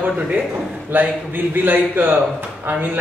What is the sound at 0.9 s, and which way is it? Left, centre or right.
A man's voice, right.